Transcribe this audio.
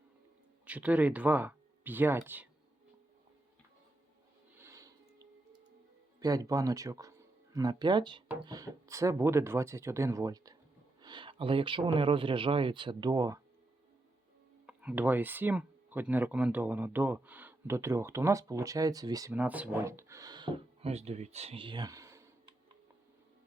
4,2, 5. 5 баночок на 5, це буде 21 вольт. Але якщо вони розряджаються до 2,7, хоч не рекомендовано, до 3, то у нас виходить 18 вольт. Ось дивіться, є.